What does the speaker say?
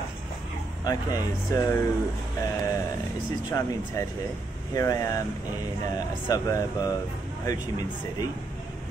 Okay, so this is Travelling Ted here. Here I am in a suburb of Ho Chi Minh City.